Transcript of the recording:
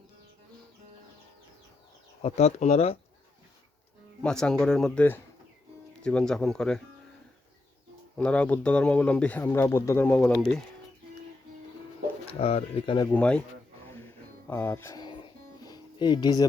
অর্থাৎ ওনারা মাচাঙ্গরের মধ্যে জীবনযাপন করে। ওনারা বৌদ্ধ ধর্মাবলম্বী, আমরা বৌদ্ধ ধর্মাবলম্বী। আর এখানে ঘুমাই। আর এই ডিজে।